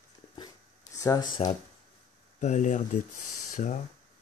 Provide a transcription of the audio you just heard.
Ça a pas l'air d'être ça.